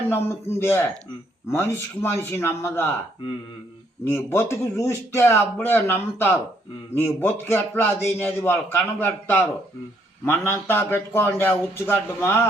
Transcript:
నమ్ముతుంది, మనిషికి మనిషి నమ్మదా? నీ బతుకు చూస్తే అప్పుడే నమ్ముతారు. నీ బతుకు ఎట్లా అది అనేది వాళ్ళు కనబెడతారు. మన్నంతా పెట్టుకోండి ఆ ఉచ్చుగడ్డమా.